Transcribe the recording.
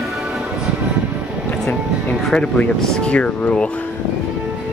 That's an incredibly obscure rule.